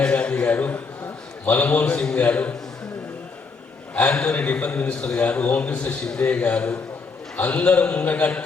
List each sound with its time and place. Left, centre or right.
0.0 s a man's voice: centre
3.9 s a man's voice: left